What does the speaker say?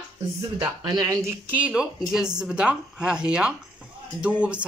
الزبدة، أنا عندي كيلو ديال الزبدة، ها هي. دوبتها.